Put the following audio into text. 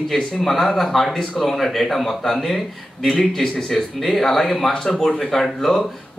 చేసి మన hard disk లో ఉన్న డేటా మొత్తాన్ని డిలీట్ చేసేసేస్తుంది. అలాగే మాస్టర్ బూట్ రికార్డులో